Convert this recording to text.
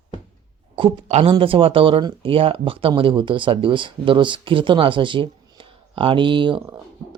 खूप आनंदाचं वातावरण या भक्तामध्ये होतं. 7 दिवस दररोज कीर्तन असायचे आणि.